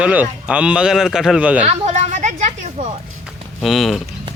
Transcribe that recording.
চলো, আম বাগান আর কাঁঠাল বাগান। আম হলো আমাদের জাতীয় ফল। হুম।